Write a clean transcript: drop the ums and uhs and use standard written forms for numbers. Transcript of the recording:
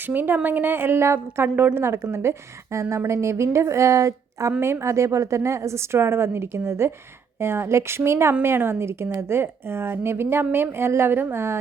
ലക്ഷ്മീന്റെ അമ്മ ഇങ്ങനെ എല്ലാം കണ്ടുകൊണ്ട് നടക്കുന്നുണ്ട്. നമ്മുടെ നെവിന്റെ അമ്മയും അതേപോലെ തന്നെ സിസ്റ്ററുമാണ് വന്നിരിക്കുന്നത്. ലക്ഷ്മീന്റെ അമ്മയാണ് വന്നിരിക്കുന്നത്. നെവിന്റെ അമ്മയും എല്ലാവരും.